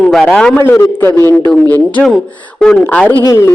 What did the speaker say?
வராமல் இருக்க வேண்டும் என்றும் உன் அருகில்.